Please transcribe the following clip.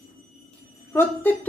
প্রত্যেকটা।